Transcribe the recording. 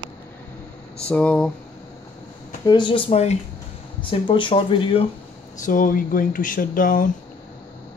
So here's just my simple short video. So we're going to shut down.